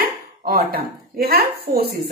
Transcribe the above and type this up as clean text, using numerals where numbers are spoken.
Autumn. We have four seasons.